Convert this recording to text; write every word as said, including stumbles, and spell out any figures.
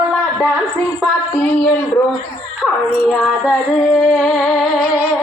Dancing party என்றும் அழியாதது.